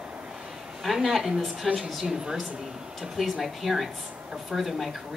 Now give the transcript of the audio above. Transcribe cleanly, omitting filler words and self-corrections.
I'm not in this country's university to please my parents or further my career.